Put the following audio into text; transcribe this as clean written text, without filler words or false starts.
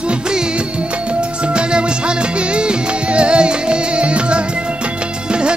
سوفريت أنا وشحال بكيت. من.